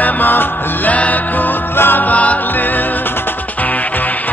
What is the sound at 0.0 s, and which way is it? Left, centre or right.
Music, left.